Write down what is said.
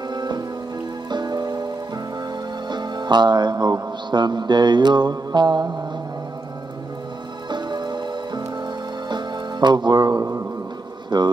I hope someday you'll have a world filled.